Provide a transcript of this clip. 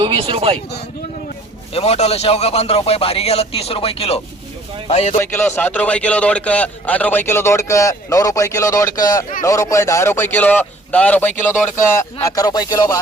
20 रुपये. हे मोठाला शेवगा 15 रुपये, भारी गेला 30 रुपये किलो. हा 1 किलो, 7 रुपये किलो दोडक, 8 रुपये किलो दोडक, 9 रुपये किलो दोडक, 9 रुपये, 10 रुपये किलो, 10 रुपये किलो दोडक, 11 रुपये किलो.